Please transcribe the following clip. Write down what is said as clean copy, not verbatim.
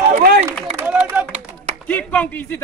Quiconque ici.